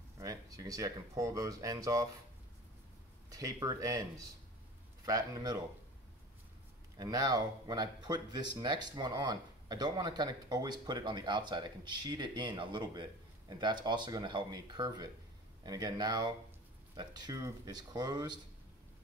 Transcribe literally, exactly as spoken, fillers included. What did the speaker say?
All right, so you can see I can pull those ends off, tapered ends, fat in the middle. And now when I put this next one on, I don't wanna kinda always put it on the outside. I can cheat it in a little bit, and that's also gonna help me curve it. And again, now that tube is closed.